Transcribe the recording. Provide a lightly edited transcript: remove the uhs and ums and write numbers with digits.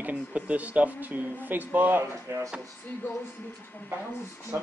Can put this stuff to Facebook. So your goal is to get to 20.